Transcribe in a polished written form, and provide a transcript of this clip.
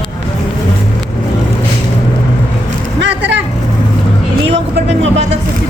Ma, tara! Iniwan ko pa naman yung mga bata sa.